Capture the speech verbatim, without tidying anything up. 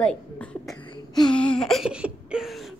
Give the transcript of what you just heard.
Like.